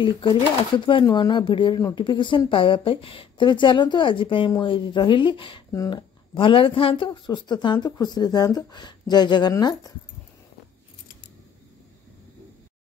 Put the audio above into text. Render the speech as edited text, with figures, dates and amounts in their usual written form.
Click କରିବେ ଆସୁଥିବା ନୂଆ ନୂଆ ଭିଡ଼ିଓର ନୋଟିଫିକେସନ୍ ପାଇବା ପାଇଁ। ତେବେ ଚାଲନ୍ତୁ, ଆଜି ପାଇଁ ମୁଁ ଏଇଠି ରହିଲି। ଭଲରେ ଥାଆନ୍ତୁ, ସୁସ୍ଥ ଥାଆନ୍ତୁ, ଖୁସିରେ ଥାଆନ୍ତୁ। ଜୟ ଜଗନ୍ନାଥ।